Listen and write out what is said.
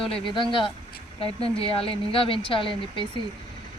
విధంగా ప్రయత్నం చేయాలి, నిఘా పెంచాలి అని చెప్పేసి.